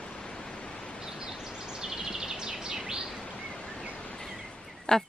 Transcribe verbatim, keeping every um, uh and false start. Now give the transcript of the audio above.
After.